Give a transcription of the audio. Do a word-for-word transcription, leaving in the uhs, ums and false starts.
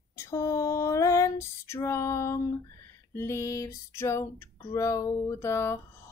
Tall and strong. Leaves don't grow the